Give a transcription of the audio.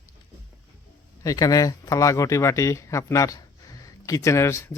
এখানে থালা ঘটি বাটি আপনার কিচেনের।